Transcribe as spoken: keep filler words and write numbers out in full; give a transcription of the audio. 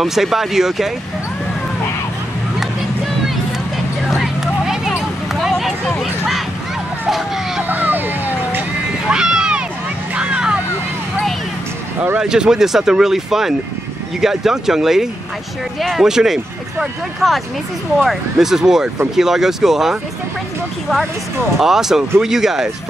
Um, say bye to you, okay? You can do it! You can do it! Baby, you can get wet! Hey, good job! You did great! All right, I just witnessed something really fun. You got dunked, young lady. I sure did. What's your name? It's for a good cause, Missus Ward. Missus Ward from Key Largo School, huh? Assistant Principal, Key Largo School. Awesome. Who are you guys?